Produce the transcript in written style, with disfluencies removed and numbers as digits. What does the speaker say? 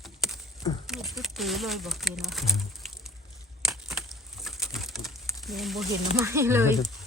มืดตื้อๆเลยบอกเห็นวะ ยังบ่เห็นหน่อไม้เลย